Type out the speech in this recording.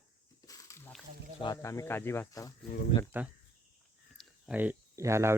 So आता आम्ही काजी भाजता, तुम्ही बघू शकता. ह्या लाव.